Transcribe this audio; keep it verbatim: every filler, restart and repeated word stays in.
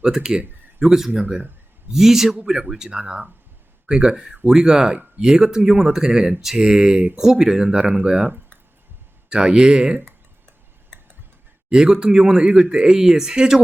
어떻게? 요게 중요한 거야. 이 제곱이라고 읽진 않아. 그러니까 우리가 얘 같은 경우는 어떻게 하냐, 그냥 제곱이라 읽는다라는 거야. 자, 얘. 얘 같은 경우는 읽을 때 a의 세제곱.